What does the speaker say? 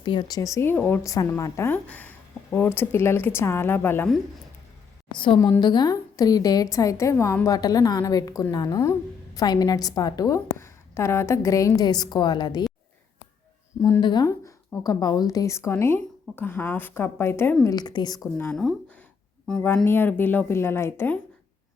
వచ్చేసి ఓట్స్ అనమాట. ఓట్స్ పిల్లలకి చాలా బలం. సో ముందుగా 3 డేట్స్ అయితే వామ్ వాటర్లో నానబెట్టుకున్నాను 5 మినిట్స్ పాటు. తర్వాత గ్రైండ్ చేసుకోవాలి అది. ముందుగా ఒక బౌల్ తీసుకొని ఒక హాఫ్ కప్ అయితే మిల్క్ తీసుకున్నాను. 1 ఇయర్ బిలో పిల్లలు అయితే.